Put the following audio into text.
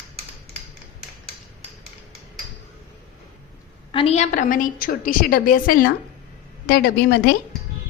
आणि याप्रमाणे एक छोटीशी डबी असेल ना, त्या डबीमध्ये.